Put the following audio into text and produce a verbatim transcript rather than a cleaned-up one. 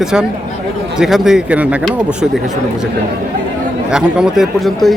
চান, যেখান থেকে কেনেন না কেন, অবশ্যই দেখে শুনে বুঝে কেনেন। এখনকার মতো এ পর্যন্তই।